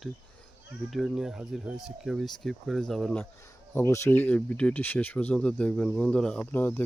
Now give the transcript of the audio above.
Video নিয়ে হাজির হয়েছি, কেউ স্কিপ করে যাবেন না, অবশ্যই এই ভিডিওটি শেষ পর্যন্ত দেখবেন। বন্ধুরা, আপনারা।